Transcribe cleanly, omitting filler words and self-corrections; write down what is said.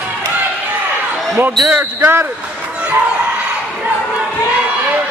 Come on, Garrett, you got it.